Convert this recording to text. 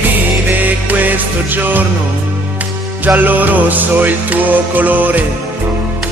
Vive questo giorno, giallo rosso il tuo colore.